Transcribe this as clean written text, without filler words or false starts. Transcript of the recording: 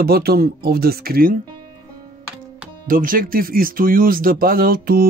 The bottom of the screen. The objective is to use the paddle to